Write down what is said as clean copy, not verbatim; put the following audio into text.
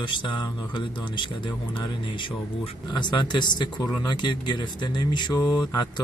داشتم داخل دانشکده هنر نیشابور. اصلا تست کرونا که گرفته نمی‌شد، حتی.